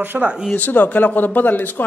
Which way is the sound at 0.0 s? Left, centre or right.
Right.